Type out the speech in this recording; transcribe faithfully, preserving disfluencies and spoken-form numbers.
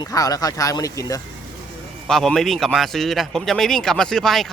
ข้าวแล้วข้าวเช้าไม่ได้กินเด้อ ว่าผมไม่วิ่งกลับมาซื้อนะ ผมจะไม่วิ่งกลับมาซื้อผ้าให้